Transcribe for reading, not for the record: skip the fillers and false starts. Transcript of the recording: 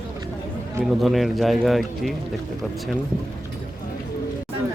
বিনোদনের জায়গা একটি দেখতে পাচ্ছেন।